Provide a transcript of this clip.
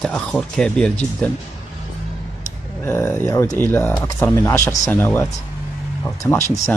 تأخر كبير جدا يعود إلى أكثر من 10 سنوات أو 12 سنة.